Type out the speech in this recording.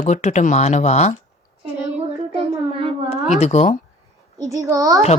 చెడగొట్టుట మానవా? చెడగొట్టుట మానవా? ఇదిగో, ఇదిగో.